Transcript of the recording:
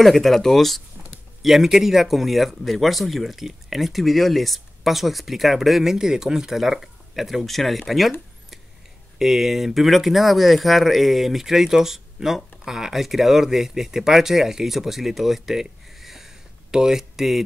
Hola, ¿qué tal a todos? Y a mi querida comunidad del Wars of Liberty. En este video les paso a explicar brevemente de cómo instalar la traducción al español. Primero que nada voy a dejar mis créditos, ¿no?, al creador de este parche, al que hizo posible todo este